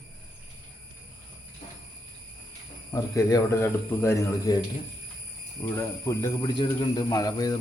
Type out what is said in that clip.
Work area അവിടെ ഒരു അടുപ്പ് കാര്യങ്ങളൊക്കെ ആയിട്ട് ഇവിടെ പുല്ലൊക്കെ പിടിച്ചെടുക്കുന്നുണ്ട്. മഴ പെയ്ത.